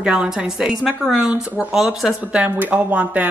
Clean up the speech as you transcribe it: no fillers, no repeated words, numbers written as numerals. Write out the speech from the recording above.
Galentine's Day. These macaroons, we're all obsessed with them. We all want them.